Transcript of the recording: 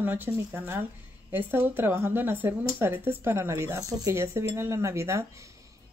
Noche en mi canal. He estado trabajando en hacer unos aretes para Navidad porque ya se viene la Navidad.